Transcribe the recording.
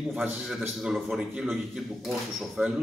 Που βασίζεται στη δολοφονική λογική του κόστους-οφέλους.